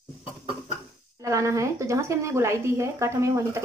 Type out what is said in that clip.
लगाना है। तो जहाँ से हमने गोलाई दी है कट हमें वहीं तक।